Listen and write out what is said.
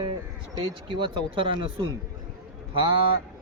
Stage किंवा चौथरा नसून हा.